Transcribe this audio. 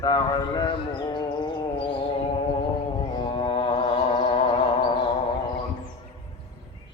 তা'লামুন।